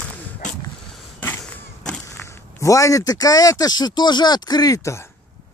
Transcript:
Ваня, так а это что тоже открыто?